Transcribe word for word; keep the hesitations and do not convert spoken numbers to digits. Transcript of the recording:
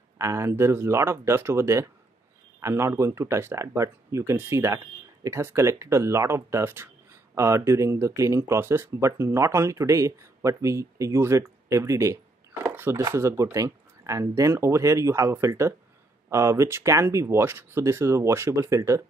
And there is a lot of dust over there. I'm not going to touch that, but you can see that it has collected a lot of dust, uh, during the cleaning process. But not only today, but we use it every day. So this is a good thing. And then over here you have a filter, uh, which can be washed. So this is a washable filter.